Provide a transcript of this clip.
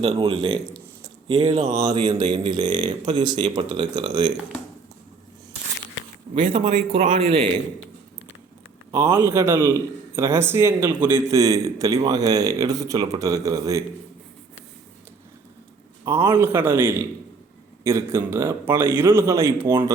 நூலிலே 7-6 என்ற எண்ணிலே பதிவு செய்யப்பட்டிருக்கிறது. வேதமறை குர்ஆனிலே ஆழ்கடல் ரகசியங்கள் குறித்து தெளிவாக எடுத்துச் சொல்லப்பட்டிருக்கிறது. ஆழ்கடலில் இருக்கின்ற பல இருள்களை போன்ற